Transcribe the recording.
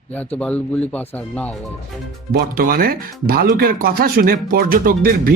যাতে ভালুকগুলি পাচার না হয়। বর্তমানে ভালুকের কথা শুনে পর্যটকদের ভিড়।